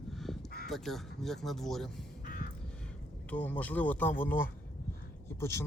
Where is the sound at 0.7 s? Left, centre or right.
Centre.